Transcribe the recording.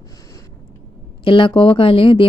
எல்லா கோவக்காயிலையும் இதே